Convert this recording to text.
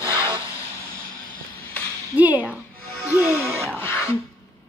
Yeah. Yeah.